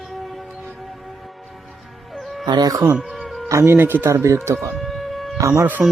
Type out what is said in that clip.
আর এখন আমি নাকি তার বিরক্তকর। আমার ফোন।